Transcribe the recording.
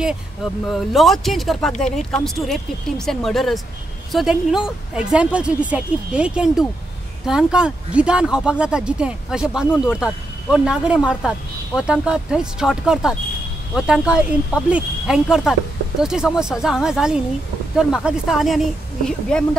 Law change करपाक जाय when it comes to rape victims and murderers. So then examples will be set. If they can do, तांकां गिदान खावपाक जाता जितें अशें बांदून दवरतात वो नागडे मारतात वो तांकां थंयच शॉर्ट करतात वो तांकां in public hang करतात, तसली समज सजा हांगा जाली न्ही तर म्हाका दिसता आनी आनी हे म्हणटा.